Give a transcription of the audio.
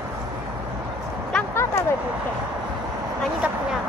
땅바닥을 볼게. 아니다, 그냥.